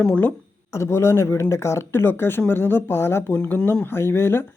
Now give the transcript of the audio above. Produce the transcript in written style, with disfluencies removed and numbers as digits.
ഉള്ളൂ. അതുപോലെ തന്നെ വീടിന്റെ കറക്റ്റ് ലൊക്കേഷൻ വരുന്നത് പാലാ പൊൻകുന്നം ഹൈവേയിൽ.